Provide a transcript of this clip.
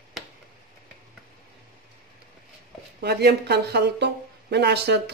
وغادي نبقى نخلطو من 10.